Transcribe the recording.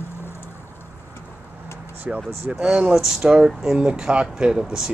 See all the zip. And let's start in the cockpit of the